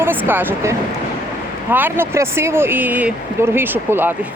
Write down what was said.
Що ви скажете? Гарно, красиво і дорогий шоколад.